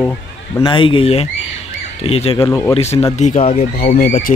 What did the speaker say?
बनाई गई है। तो ये चेक कर लो। और इस नदी का आगे भाव में बच्चे।